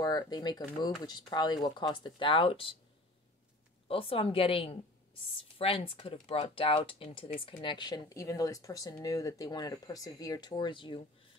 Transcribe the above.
They make a move, which is probably what caused the doubt. Also, I'm getting friends could have brought doubt into this connection, even though this person knew that they wanted to persevere towards you.